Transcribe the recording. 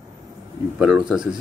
Y para los asesinos.